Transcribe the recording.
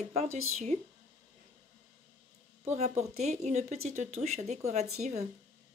Par-dessus pour apporter une petite touche décorative.